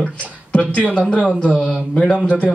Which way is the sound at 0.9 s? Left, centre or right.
Left.